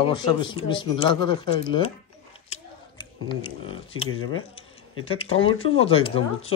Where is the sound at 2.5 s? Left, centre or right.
Centre.